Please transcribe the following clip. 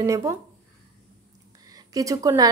নেব। কিছুক্ষণ।